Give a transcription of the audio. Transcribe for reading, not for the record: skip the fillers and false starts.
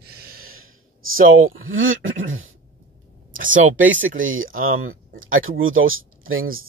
So basically, I could rule those things.